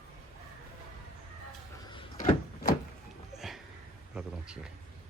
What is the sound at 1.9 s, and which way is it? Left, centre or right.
Power windows, centre.